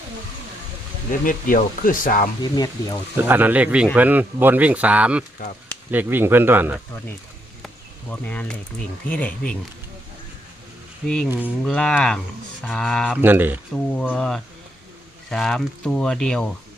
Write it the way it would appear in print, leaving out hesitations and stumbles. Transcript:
เหลือเม็ดเดียวคือสาม มีเม็ดเดียว อันนั้นเลขวิ่งเพิ่นบนวิ่งสาม ครับ เลขวิ่งเพิ่นตัวนั้นน่ะ ตัวนี้บัวแมนเหล็กวิ่งพี่เด็วิ่ง วิ่งล่างสาม นั่นดิ ตัวสามตัวเดียว